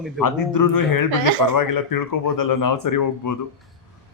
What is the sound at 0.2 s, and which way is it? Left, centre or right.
Speech, left.